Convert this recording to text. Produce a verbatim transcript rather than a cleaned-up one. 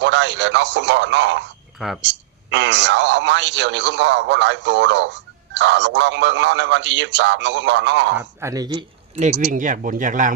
บ่ได้เลยเนาะคุณพ่อเนาะ ครับ อืมเอาเอาไม้เที่ยวนี่คุณพ่อบ่หลายตัวดอกอ่าลองลองเบิ่งเนาะในวันที่ยี่สิบสามเนาะคุณพ่อเนาะ ครับ อันนี้เลขวิ่งแยกบนแยกล่าง